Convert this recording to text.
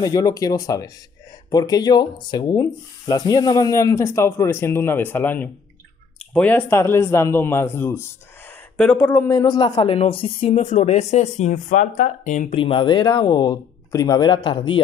Yo lo quiero saber. Porque yo, según las mías nada más me han estado floreciendo una vez al año. Voy a estarles dando más luz. Pero por lo menos la Phalaenopsis sí me florece sin falta en primavera o primavera tardía.